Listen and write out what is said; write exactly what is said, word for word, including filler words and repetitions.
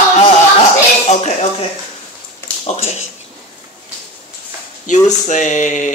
Uh, uh, okay, okay, okay. You say.